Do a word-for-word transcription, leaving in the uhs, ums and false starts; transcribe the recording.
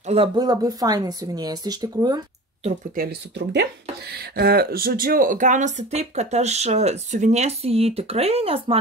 Labai labai fainai siuvinėjasi iš tikrųjų. Truputėlį sutrukdė. E, žodžiu, gaunasi taip, kad aš siuvinėsiu jį tikrai, nes man